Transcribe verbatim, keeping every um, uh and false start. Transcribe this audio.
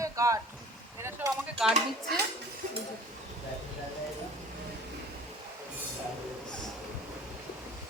Guard, এরা সব আমাকে গার্ড দিচ্ছে।